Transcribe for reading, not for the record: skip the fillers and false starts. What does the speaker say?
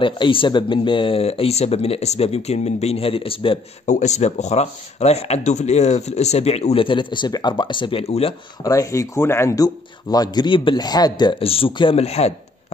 اي سبب من الأسباب، يمكن من بين هذه الأسباب أو أسباب أخرى. رايح عنده في الأسابيع الأولى، 3 أسابيع، 4 أسابيع الأولى، رايح يكون عنده la grippe الحادة، الزكام الحاد.